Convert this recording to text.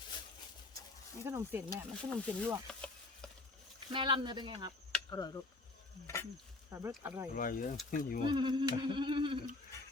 นี่ขนมเส้นแม่มันขนมเส้นลวก แม่ลำเนื้อเป็นไงครับ อร่อยลูก อร่อยอร่อย อร่อยเยอะอยู่